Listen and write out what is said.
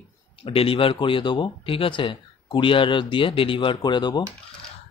Deliver করিয়ে দেবো, ঠিক আছে? কুরিয়ার দিয়ে ডেলিভার করে দেবো।